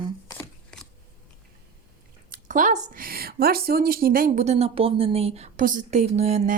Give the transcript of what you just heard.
Клас! Ваш сьогоднішній день буде наповнений позитивною енергією.